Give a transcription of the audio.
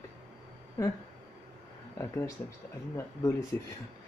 Heh. Arkadaşlar işte Alina böyle seviyor.